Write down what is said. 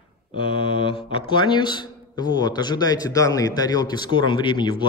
Откланяюсь. Вот, ожидайте данные тарелки в скором времени в.